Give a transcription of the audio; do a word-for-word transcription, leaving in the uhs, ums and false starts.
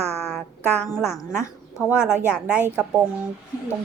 ากลางหลังนะ เพราะว่าเราอยากได้กระโปรงตรง